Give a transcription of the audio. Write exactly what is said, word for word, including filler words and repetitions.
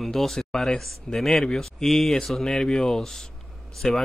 doce pares de nervios y esos nervios se van.